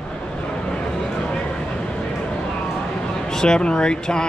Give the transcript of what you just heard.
7 or 8 times.